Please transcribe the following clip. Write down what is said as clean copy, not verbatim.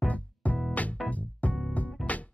(no speech)